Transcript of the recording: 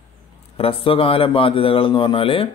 ഹ്രസ്വകാല ബാധ്യതകൾ എന്ന് പറഞ്ഞാൽ